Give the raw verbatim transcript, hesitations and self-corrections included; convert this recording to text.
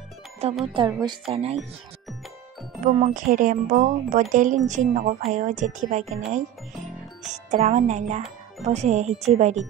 Tobo tarbuj chanai. Bumung khe Rambo bo daily chini nogo phaio jethi bai kanui sitra naila bo se hichi bai.